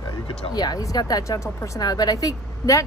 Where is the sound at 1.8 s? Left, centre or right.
Left.